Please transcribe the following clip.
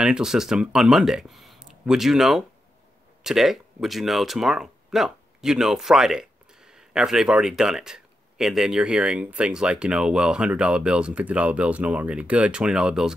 Financial system on Monday. Would you know today? Would you know tomorrow? No. You'd know Friday after they've already done it. And then you're hearing things like, well, $100 bills and $50 bills no longer any good, $20 bills.